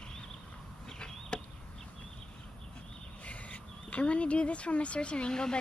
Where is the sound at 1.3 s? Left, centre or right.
Left.